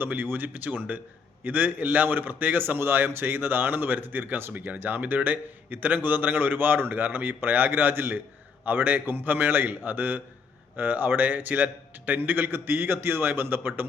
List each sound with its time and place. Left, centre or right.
0.0 s speech: right